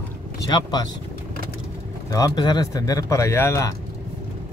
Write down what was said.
Chiapas. Se va a empezar a extender para allá la.